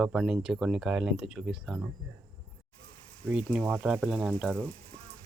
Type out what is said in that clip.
పండించే కొన్ని కాయలను అయితే చూపిస్తాను. వీటిని వాటర్ యాపిల్ అని అంటారు.